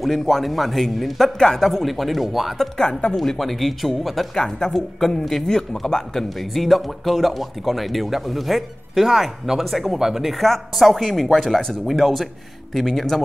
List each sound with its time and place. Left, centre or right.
0.0 s speech: centre
2.8 s a woman's voice: left
3.2 s speech: centre
4.4 s speech: centre